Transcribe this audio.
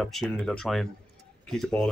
Opportunity, they'll try and keep the ball.